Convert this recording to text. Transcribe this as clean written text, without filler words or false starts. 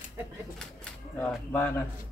Rồi, ba nè.